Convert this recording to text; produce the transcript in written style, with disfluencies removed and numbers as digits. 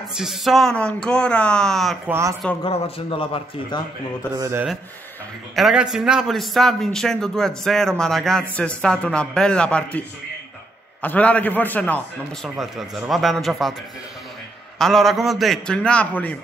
Ragazzi, sono ancora qua, sto ancora facendo la partita, come potete vedere. E ragazzi, il Napoli sta vincendo 2-0, ma ragazzi è stata una bella partita. Aspettate che forse no, non possono fare 3-0, vabbè, hanno già fatto. Allora, come ho detto, il Napoli.